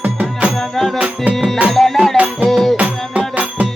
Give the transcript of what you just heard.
நட நடந்து நட நடந்து. நடந்து.